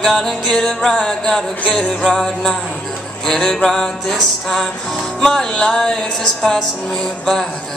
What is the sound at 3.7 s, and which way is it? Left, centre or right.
Music, centre.